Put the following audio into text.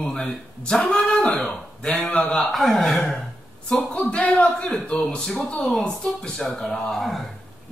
う何、邪魔なのよ、電話が。はいはいはい。そこ電話来るともう仕事をストップしちゃうから。はい。